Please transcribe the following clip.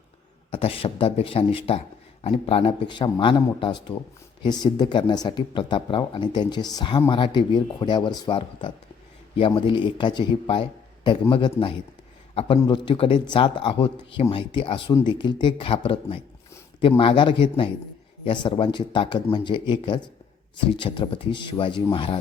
आता शब्दापेक्षा निष्ठा आणि प्राणापेक्षा मान मोठा असतो हे सिद्ध करण्यासाठी प्रतापराव आणि त्यांचे सहा मराठी वीर घोड्यावर स्वार होतात. यामधील एकाचेही पाय डगमगत नाहीत. आपण मृत्यूकडे जात आहोत हे माहिती असून देखील ते घाबरत नाहीत, ते माघार घेत नाहीत. या सर्वांची ताकद म्हणजे एकच, श्री छत्रपती शिवाजी महाराज.